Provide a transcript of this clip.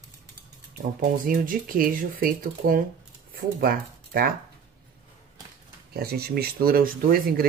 É um pãozinho de queijo feito com fubá, tá? Que a gente mistura os dois ingredientes.